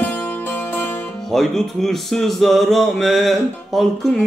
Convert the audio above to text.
Haydut hırsıza rağmen halkın.